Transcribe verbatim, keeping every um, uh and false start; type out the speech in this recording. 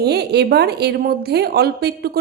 এবার এর মধ্যে অল্প একটু।